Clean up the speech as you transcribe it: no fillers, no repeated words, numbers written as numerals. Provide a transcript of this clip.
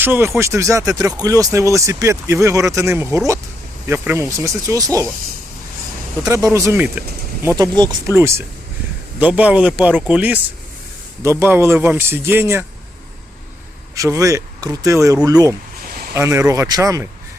Якщо ви хочете взяти трьохкольосний велосипед і вигорати ним город, я в прямому смислі цього слова, то треба розуміти, мотоблок в плюсі. Добавили пару коліс, добавили вам сидіння, щоб ви крутили рулем, а не рогачами.